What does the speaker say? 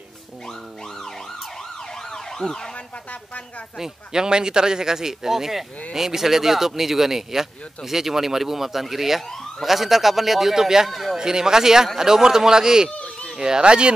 Nih, yang main gitar aja saya kasih tadi nih. Nih bisa lihat di YouTube nih juga nih ya. Isinya cuma 5.000, maaf tangan kiri ya. Makasih, ntar kapan lihat di YouTube ya. Sini, makasih ya. Ada umur temu lagi. Ya, rajin.